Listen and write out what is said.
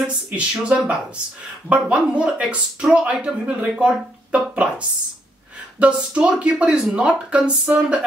Issues and balance. But one more extra item he will record, the price. The storekeeper is not concerned.